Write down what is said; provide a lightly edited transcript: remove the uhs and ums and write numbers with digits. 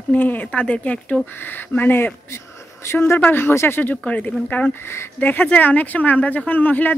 আপনি তাদেরকে একটু মানে সুন্দরভাবে বসার সুযোগ করে দিবেন। কারণ দেখা যায় অনেক সময় আমরা যখন মহিলা।